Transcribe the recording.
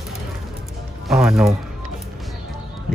Oh no.